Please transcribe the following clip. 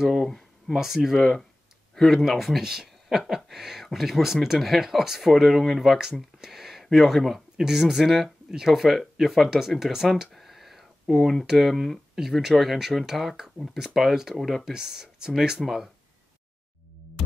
So massive Hürden auf mich. Und ich muss mit den Herausforderungen wachsen. Wie auch immer. In diesem Sinne, ich hoffe, ihr fand das interessant und ich wünsche euch einen schönen Tag und bis bald oder bis zum nächsten Mal.